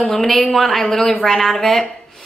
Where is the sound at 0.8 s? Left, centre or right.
Centre.